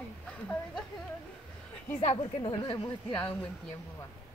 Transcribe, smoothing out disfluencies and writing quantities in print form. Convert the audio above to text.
Quizá porque no nos hemos estirado un buen tiempo, va.